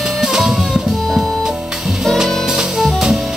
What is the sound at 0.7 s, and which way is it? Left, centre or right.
Music, centre.